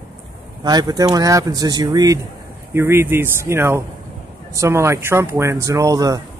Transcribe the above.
All right, but then what happens is you read these, you know, someone like Trump wins and all the